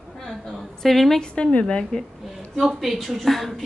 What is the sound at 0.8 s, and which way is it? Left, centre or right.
Speech, centre.